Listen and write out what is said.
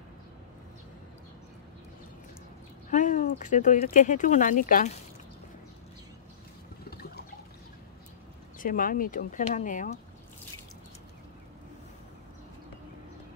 아유, 그래도 이렇게 해주고 나니까 제 마음이 좀 편하네요.